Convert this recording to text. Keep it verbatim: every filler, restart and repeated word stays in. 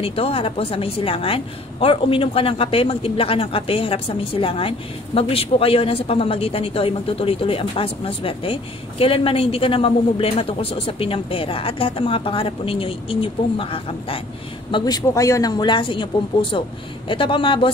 Nito, harap po sa may silangan, or uminom ka ng kape, magtimpla ka ng kape, harap sa may silangan. Mag-wish po kayo na sa pamamagitan nito ay magtutuloy-tuloy ang pasok ng swerte. Kailanman na hindi ka na mamumblema tungkol sa usapin ng pera at lahat ng mga pangarap po ninyo ay inyo pong makakamtan. Mag-wish po kayo ng mula sa inyong pong puso. Ito pa mga boss.